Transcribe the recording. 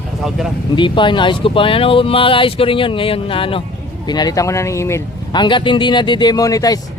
Nakasahod ka na. Hindi pa, inaayos ko pa. Ano, maayos ko rin yun ngayon na ano. Pinalitan ko na ng email. Hanggat hindi na de-demonetize.